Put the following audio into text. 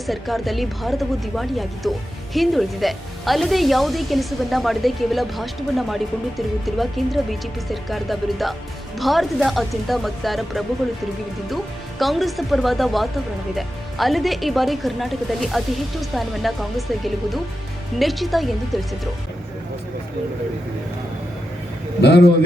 ಸರ್ಕಾರದಲ್ಲಿ ಭಾರತವು ದಿವಾಳಿಯಾಗಿದ್ದು ಹಿಂದುಳಿದಿದೆ. ಅಲ್ಲದೆ ಯಾವುದೇ ಕೆಲಸವನ್ನ ಮಾಡದೆ ಕೇವಲ ಭಾಷಣವನ್ನ ಮಾಡಿಕೊಂಡು ತಿರುಗುತ್ತಿರುವ ಕೇಂದ್ರ ಬಿಜೆಪಿ ಸರ್ಕಾರದ ವಿರುದ್ಧ ಭಾರತದ ಅತ್ಯಂತ ಮತದಾರ ಪ್ರಭುಗಳು ತಿರುಗಿಬಿದ್ದಿದ್ದು, ಕಾಂಗ್ರೆಸ್ ಪರವಾದ ವಾತಾವರಣವಿದೆ. ಅಲ್ಲದೆ ಈ ಬಾರಿ ಕರ್ನಾಟಕದಲ್ಲಿ ಅತಿ ಹೆಚ್ಚು ಸ್ಥಾನವನ್ನ ಕಾಂಗ್ರೆಸ್ ಗೆಲ್ಲುವುದು ನಿಶ್ಚಿತ ಎಂದು ತಿಳಿಸಿದರು. ನಾನು.